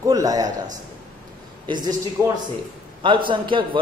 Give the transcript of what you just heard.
को लाया जा सके। इस दृष्टिकोण से अल्पसंख्यक।